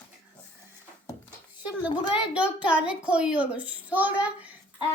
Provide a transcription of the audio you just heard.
Şimdi buraya 4 tane koyuyoruz. Sonra.